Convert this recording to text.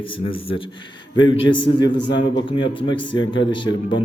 Ve ücretsiz yıldızname bakımı yaptırmak isteyen kardeşlerim bana